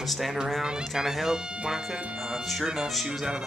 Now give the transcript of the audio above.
Stand around and kind of help when I could. Sure enough, she was out of the